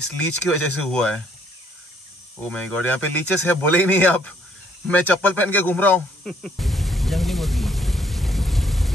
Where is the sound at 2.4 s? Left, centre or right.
Centre.